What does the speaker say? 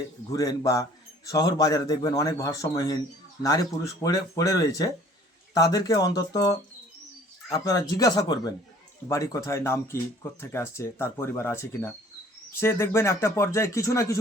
ঘুরেন বা শহর বাজারে দেখবেন অনেক ভারসাম্যহীন নারী পুরুষ পড়ে পড়ে রয়েছে, তাদেরকে অন্তত আপনারা জিজ্ঞাসা করবেন বাড়ি কোথায়, নাম কি, কোত্থেকে আসছে, তার পরিবার আছে কিনা। সে দেখবেন একটা পর্যায়ে কিছু না কিছু।